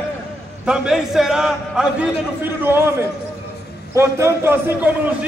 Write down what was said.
Também será a vida do Filho do Homem. Portanto, assim como nos